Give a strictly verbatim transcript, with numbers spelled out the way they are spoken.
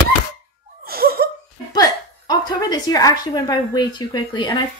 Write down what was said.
But October this year actually went by way too quickly, and I